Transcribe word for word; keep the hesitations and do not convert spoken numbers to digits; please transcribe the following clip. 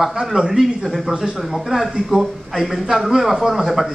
Bajar los límites del proceso democrático, a inventar nuevas formas de participación.